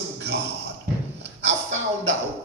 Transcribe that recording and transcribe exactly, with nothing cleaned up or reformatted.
Of God. I found out.